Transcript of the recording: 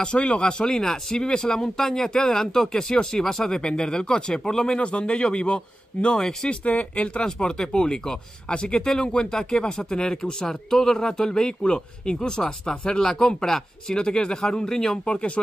Gasoil o gasolina. Si vives en la montaña, te adelanto que sí o sí vas a depender del coche. Por lo menos donde yo vivo no existe el transporte público. Así que tenlo en cuenta que vas a tener que usar todo el rato el vehículo, incluso hasta hacer la compra, si no te quieres dejar un riñón, porque suele